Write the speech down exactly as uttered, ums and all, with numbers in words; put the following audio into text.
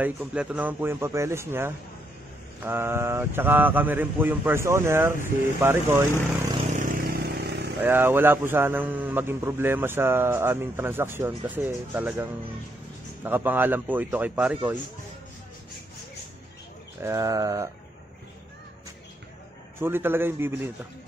Ay, kompleto naman po yung papeles niya. Uh, tsaka kami rin po yung first owner, si Pare Koy. Kaya wala po sanang maging problema sa aming transaction kasi talagang nakapangalan po ito kay Pare Koy. Kaya sulit talaga yung bibili nito.